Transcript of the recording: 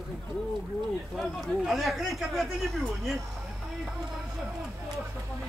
Ale jak ręka była, to nie było, nie?